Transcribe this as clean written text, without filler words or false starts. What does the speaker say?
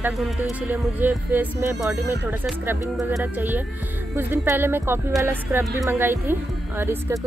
घूमती हूँ, इसलिए मुझे फेस में, बॉडी में थोड़ा सा स्क्रबिंग वगैरह चाहिए। कुछ दिन पहले मैं कॉफ़ी वाला स्क्रब भी मंगाई थी और इसका।